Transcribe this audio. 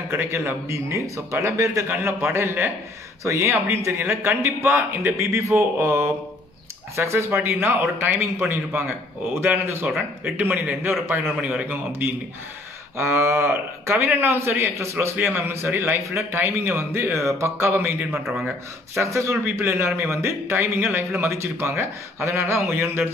கிடைக்கல அப்படின்னு. ஸோ பல பேர்கிட்ட கண்ணில் படலை. ஸோ ஏன் அப்படின்னு தெரியல. கண்டிப்பாக இந்த BB4 success பார்ட்டின்னா ஒரு டைமிங் பண்ணியிருப்பாங்க. உதாரணத்துக்கு சொல்கிறேன், 8 மணிலேருந்து ஒரு 11 மணி வரைக்கும் அப்படின்னு. கவினண்ணாவும் சரி, ஆக்ட்ரஸ் ரோஸ்லியா மேமும் சரி, லைஃப்பில் டைமிங்கை வந்து பக்காவாக மெயின்டைன் பண்ணுறவங்க. சக்ஸஸ்ஃபுல் பீப்புள் எல்லாருமே வந்து டைமிங்கை லைஃப்பில் மதிச்சிருப்பாங்க. அதனால தான் அவங்க உயர்ந்த.